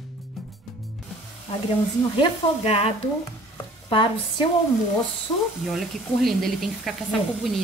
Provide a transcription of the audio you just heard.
Agriãozinho refogado para o seu almoço. E olha que cor linda, ele tem que ficar com essa cor bonita.